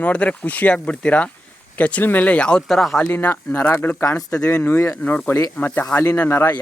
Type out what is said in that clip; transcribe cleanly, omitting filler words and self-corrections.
ನೋಡಿದ್ರೆ ಖುಷಿ ಆಗ್ಬಿಡ್ತೀರಾ. ಕೆಚ್ಚಲ ಮೇಲೆ ಯಾವ ಥರ ಹಾಲಿನ ನರಗಳು ಕಾಣಿಸ್ತದವೆ ನೀವು ನೋಡ್ಕೊಳ್ಳಿ. ಮತ್ತು ಹಾಲಿನ ನರ.